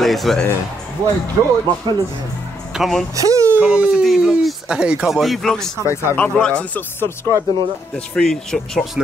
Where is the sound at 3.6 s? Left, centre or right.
Centre.